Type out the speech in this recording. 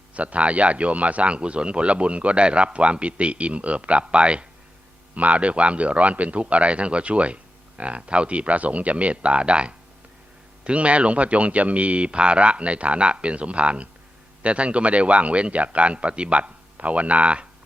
ศรัทธาญาติโยมมาสร้างกุศลผลบุญก็ได้รับความปิติอิ่มเอิบกลับไป มาด้วยความเดือดร้อนเป็นทุกข์อะไรท่านก็ช่วย เท่าที่พระสงฆ์จะเมตตาได้ ถึงแม้หลวงพ่อจงจะมีภาระในฐานะเป็นสมภาร แต่ท่านก็ไม่ได้ว่างเว้นจากการปฏิบัติภาวนา